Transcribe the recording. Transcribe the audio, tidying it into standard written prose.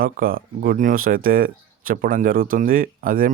ఒక good news అయితే చెప్పడం జరుగుతుంది. అదే.